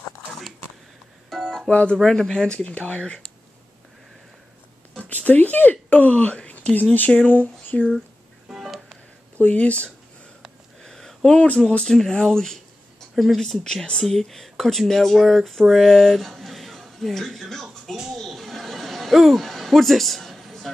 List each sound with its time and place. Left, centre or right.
1.3 s music: centre
1.7 s speech: left
2.0 s speech: centre
5.1 s speech: left
8.5 s music: centre
9.4 s speech: left
10.8 s a sound: centre
11.3 s speech: left
11.8 s speech: centre
13.1 s speech: centre
13.4 s speech: centre
18.1 s chuckle: centre